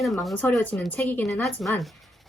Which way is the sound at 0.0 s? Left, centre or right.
Centre.